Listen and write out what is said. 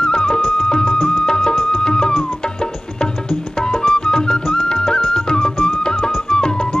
(no speech)